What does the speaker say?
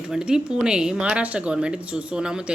Pune, Maharashtra government. ఇది చూస్తున్నాము.